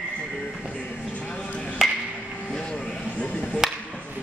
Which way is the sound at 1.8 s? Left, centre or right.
Centre.